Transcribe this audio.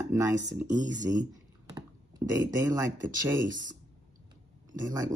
Nice and easy. They like to chase. They like